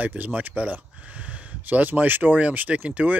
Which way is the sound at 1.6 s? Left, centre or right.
Right.